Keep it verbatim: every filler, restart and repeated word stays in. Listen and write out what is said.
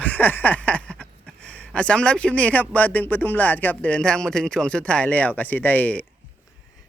อ่ะสำหรับคลิปนี้ครับบาตึงปทุมราชครับเดินทางมาถึงช่วงสุดท้ายแล้วก็สิได้